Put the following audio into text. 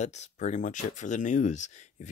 That's pretty much it for the news. If